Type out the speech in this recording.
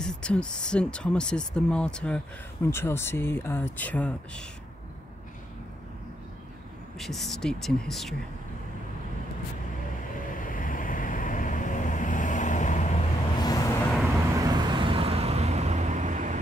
This is St Thomas's the Martyr Winchelsea Church, which is steeped in history.